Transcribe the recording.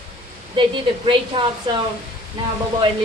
They did a great job. So now Bobo and